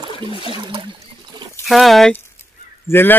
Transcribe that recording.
Hi.